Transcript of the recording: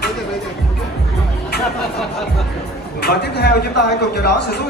Và tiếp theo chúng ta hãy cùng chào đón sự xuất